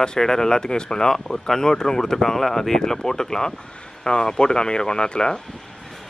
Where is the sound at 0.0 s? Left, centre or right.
Left.